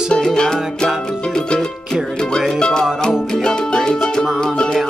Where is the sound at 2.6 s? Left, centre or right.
Centre.